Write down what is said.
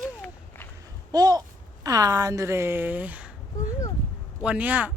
โอ้อาเดร วันเนี้ย